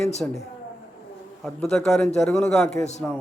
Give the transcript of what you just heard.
జరిగించండి. అద్భుత కార్యం జరుగునుగా కేసునామం.